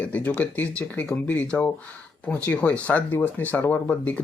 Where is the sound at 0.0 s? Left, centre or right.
Left.